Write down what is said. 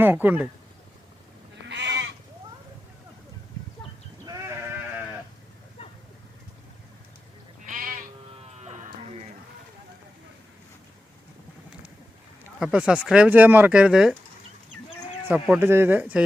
നോക്കുന്നുണ്ട്. അപ്പോൾ സബ്സ്ക്രൈബ് ചെയ്യാൻ മറക്കരുത്, സപ്പോർട്ട് ചെയ്ത്.